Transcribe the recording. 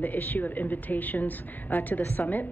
The issue of invitations to the summit.